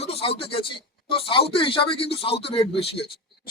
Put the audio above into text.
তো সাউথে গেছি, তো সাউথে হিসাবে কিন্তু সাউথের রেট বেশি আছে।